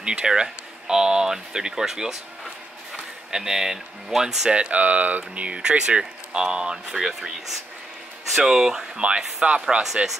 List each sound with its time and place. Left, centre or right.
0.0 s speech: centre
3.3 s speech: centre
4.6 s speech: right